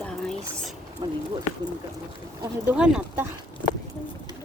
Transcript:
Guys. Maligo sa kuno ka. Oh, duha na ta.